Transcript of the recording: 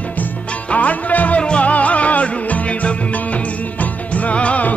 ஆண்டவர் வாழும் இடம்.